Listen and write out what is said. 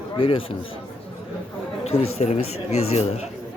Görüyorsunuz. Turistlerimiz geziyorlar.